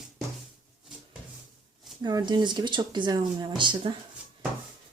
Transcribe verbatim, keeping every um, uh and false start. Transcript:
Gördüğünüz gibi çok güzel olmaya başladı.